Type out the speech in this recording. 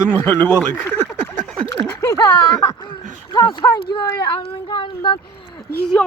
Mı ölü balık? Ya. Sen sanki böyle annenin karnından yüzüyor.